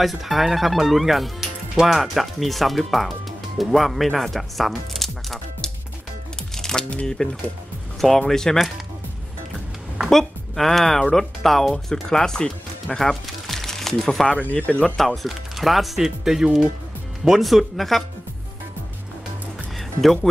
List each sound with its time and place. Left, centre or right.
0.0 s speech: centre
8.2 s speech: centre
8.5 s speech: centre
10.0 s speech: centre
19.8 s music: centre